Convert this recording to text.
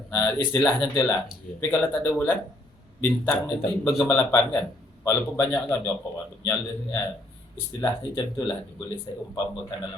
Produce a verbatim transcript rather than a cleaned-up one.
Ha, istilahnya tu lah. Ya. Tapi kalau tak ada bulan, bintang nanti bergemelapan kan. Walaupun banyak kan, dia apa menyala kan. Istilah saya macam tu lah, boleh saya umpamakan dalam.